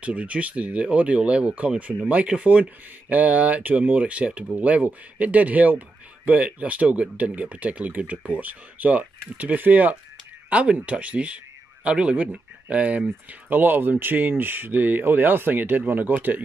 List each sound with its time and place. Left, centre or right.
0.0 s speech: right